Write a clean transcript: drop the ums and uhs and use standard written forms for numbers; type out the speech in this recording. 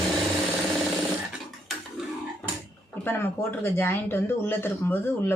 இப்போ நம்ம போட்டிருக்க ஜாயிண்ட் வந்து உள்ளே திருக்கும்போது உள்ளே.